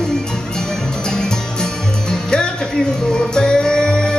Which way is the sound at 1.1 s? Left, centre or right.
Centre.